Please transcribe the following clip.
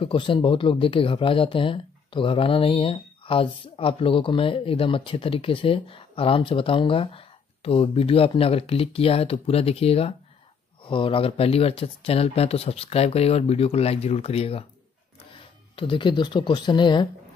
तो क्वेश्चन बहुत लोग देख के घबरा जाते हैं, तो घबराना नहीं है। आज आप लोगों को मैं एकदम अच्छे तरीके से आराम से बताऊंगा। तो वीडियो आपने अगर क्लिक किया है तो पूरा देखिएगा, और अगर पहली बार चैनल पे हैं तो सब्सक्राइब करिएगा और वीडियो को लाइक ज़रूर करिएगा। तो देखिए दोस्तों, क्वेश्चन ये है।